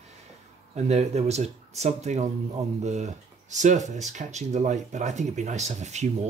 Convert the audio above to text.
And there was something on the surface catching the light, but I think it'd be nice to have a few more.